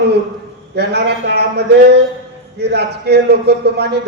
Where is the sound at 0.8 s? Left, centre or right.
Right.